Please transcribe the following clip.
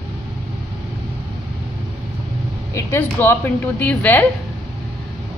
It is dropped into the well.